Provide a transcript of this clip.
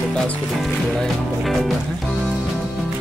Potash को देखिए बोरा यहाँ पर रखा हुआ है।